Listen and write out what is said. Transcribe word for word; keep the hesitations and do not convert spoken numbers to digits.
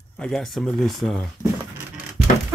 I got some of this uh,